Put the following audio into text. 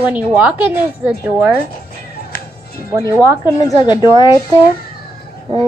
When you walk in, there's the door. When you walk in, there's like a door right there. And